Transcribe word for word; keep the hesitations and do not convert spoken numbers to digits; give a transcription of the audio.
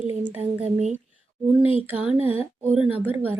என் தங்கமே, உன்னை காண ஒரு நபர் வர.